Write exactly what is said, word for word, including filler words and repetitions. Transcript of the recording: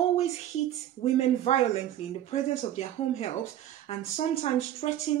Always hit women violently in the presence of their home helps and sometimes threaten.